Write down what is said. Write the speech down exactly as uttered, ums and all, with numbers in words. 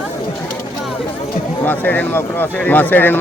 మా సైడ్ మా సైడ్.